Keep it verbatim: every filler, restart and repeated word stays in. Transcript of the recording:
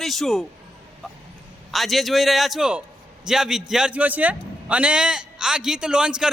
કરીશું. આ જે જોઈ રહ્યા છો, જે આ વિદ્યાર્થીઓ છે અને આ ગીત લોન્ચ.